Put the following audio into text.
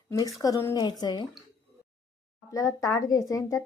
Mix करून घ्यायचं आहे. आपल्याला ताट घ्यायचं आहे आणि त्या.